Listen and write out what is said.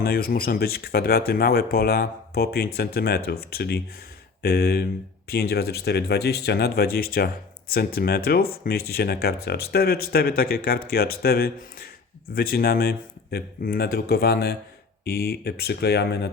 One już muszą być kwadraty, małe pola po 5 cm, czyli 5 razy 4 20 na 20 cm. Mieści się na kartce A4. 4 takie kartki A4 wycinamy, nadrukowane i przyklejamy na